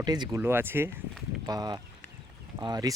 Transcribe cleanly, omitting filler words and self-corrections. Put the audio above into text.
কটেজগুলো আছে বা।